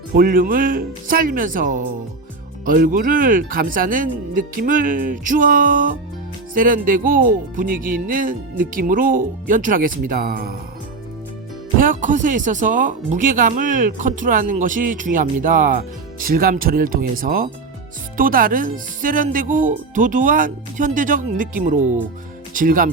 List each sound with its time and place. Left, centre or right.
0.1 s speech: right
11.8 s speech: right